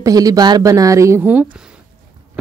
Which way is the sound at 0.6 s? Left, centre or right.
Right.